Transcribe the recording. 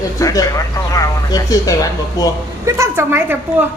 FC ไต้หวันโทรมาว่า FC ไต้หวันบ่ปู คือทันสมัยแต่ปู